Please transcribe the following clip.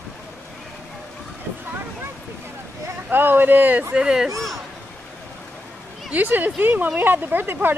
It's hard work to get up there. Oh, it is. It is. You should have seen when we had the birthday party.